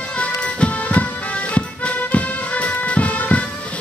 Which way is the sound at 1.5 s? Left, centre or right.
Left.